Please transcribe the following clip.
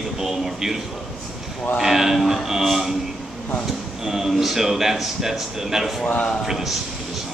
The bowl more beautiful. Wow. And so that's the metaphor for this song.